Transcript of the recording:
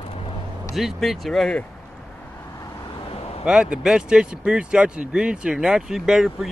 Z's Pizza right here. All right, the best tasting food starts with ingredients that are naturally better for